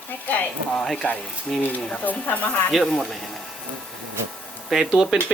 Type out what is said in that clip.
ให้ไก่ อ๋อให้ไก่นี่นี่นี่ครับ ผสมทำอาหาร เยอะไปหมดเลยเห็นไหมแต่ตัวเป็น